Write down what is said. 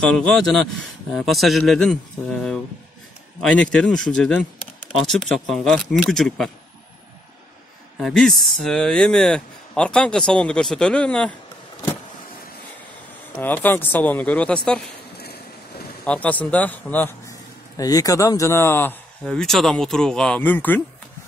Чыгарууга жана пассажирлердин айнектерин ушул жерден ачып жапканга мүмкүнчүлүк бар. Биз эми аркаңкы салонду көрсөтөлү. Мына аркаңкы салонду көрүп атасыздар. Аркасында мына эки адам жана үч адам отурууга мүмкүн.